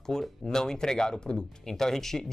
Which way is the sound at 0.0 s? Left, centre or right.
Centre.